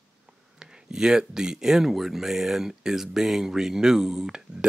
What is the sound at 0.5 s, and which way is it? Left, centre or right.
Speech, centre.